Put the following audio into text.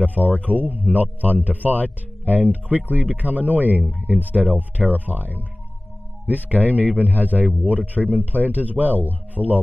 Metaphorical, not fun to fight, and quickly become annoying instead of terrifying. This game even has a water treatment plant as well, full of